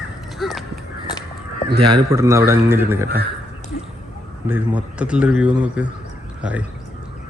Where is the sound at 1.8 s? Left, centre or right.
Centre.